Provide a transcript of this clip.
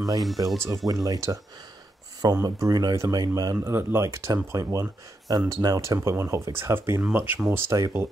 Main builds of Winlator from Bruno the main man, like 10.1 and now 10.1 hotfix, have been much more stable